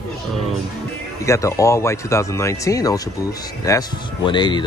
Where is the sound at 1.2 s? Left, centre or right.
Centre.